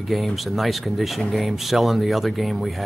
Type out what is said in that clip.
Games, a nice condition game, selling the other game we had.